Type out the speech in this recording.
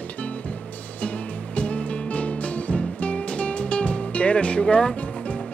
Okay, the sugar.